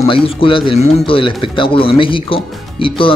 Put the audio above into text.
Mayúsculas del mundo del espectáculo en México y toda.